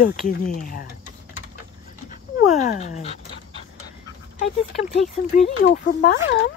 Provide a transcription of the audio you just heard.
Looking at? What? I just come take some video for Mom.